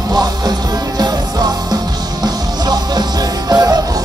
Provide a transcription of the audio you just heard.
Poate-ți plânge sau și-o cei de.